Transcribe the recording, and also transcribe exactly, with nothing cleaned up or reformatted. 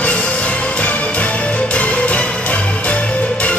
(no speech)